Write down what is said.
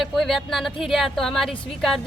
કોઈ વેતના નથી રહ્યા, તો અમારી સ્વીકાર.